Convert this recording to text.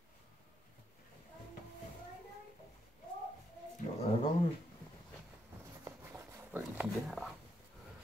Got that on. Let you kigge her.